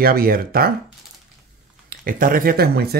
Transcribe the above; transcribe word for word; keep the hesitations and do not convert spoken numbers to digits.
Abierta. Esta receta es muy sencilla.